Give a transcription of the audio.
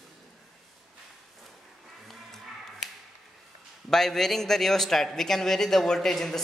By varying the rheostat, we can vary the voltage in the